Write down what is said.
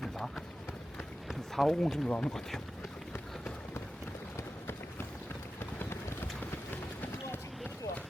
450 정도 나오는 것 같아요.